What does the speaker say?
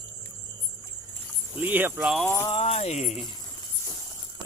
เรียบร้อย